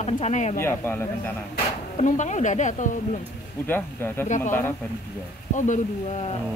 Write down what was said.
Kencana ya, Bang? Iya, Pahala Kencana. Penumpangnya udah ada atau belum? Udah ada. sementara Berapa orang? Baru dua. Oh, baru dua.